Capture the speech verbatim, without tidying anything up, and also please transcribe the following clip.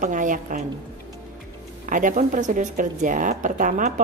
Pengayakan. Adapun prosedur kerja, pertama.